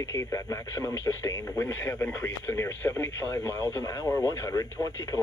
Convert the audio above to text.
Indicate that maximum sustained winds have increased to near 75 miles an hour, 120